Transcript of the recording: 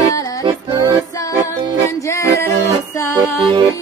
La riscossa, bandiera rossa.